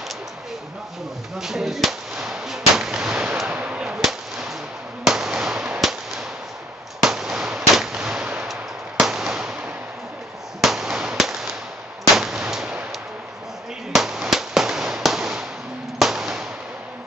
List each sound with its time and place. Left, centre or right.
1.4 s firecracker: centre
3.4 s a sound: centre
4.0 s whip: centre
5.0 s fireworks: centre
7.0 s firecracker: centre
8.5 s a sound: centre
10.6 s firecracker: centre
12.2 s gunshot: centre
13.9 s firecracker: centre
16.0 s a sound: centre